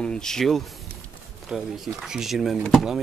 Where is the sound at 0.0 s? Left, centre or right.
Centre.